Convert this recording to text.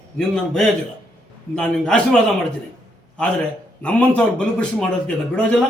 ನಿನ್ನ ನಾನು ಬಯೋದಿಲ್ಲ, ನಾನು ನಿಮ್ಗೆ ಆಶೀರ್ವಾದ ಮಾಡ್ತೀನಿ. ಆದರೆ ನಮ್ಮಂಥವ್ರು ಬಲಿಪಶು ಮಾಡೋದಕ್ಕೆ ನಾನು ಬಿಡೋದಿಲ್ಲ.